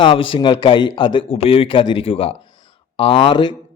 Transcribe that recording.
ആവശ്യങ്ങൾക്കായി അത് ഉപയോഗിക്കാതിരിക്കുക. 6.